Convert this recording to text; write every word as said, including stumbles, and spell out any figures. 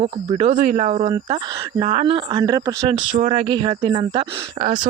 ಬಿಡೋದು ಇಲ್ಲ ಅವರು ಅಂತ ನಾನು ಹಂಡ್ರೆಡ್ ಪರ್ಸೆಂಟ್ ಶ್ಯೂರಾಗಿ ಹೇಳ್ತೀನಂತ. ಸೊ.